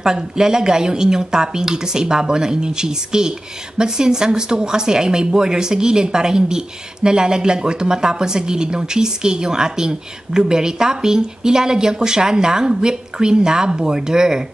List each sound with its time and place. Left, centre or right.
0.0 s speech: centre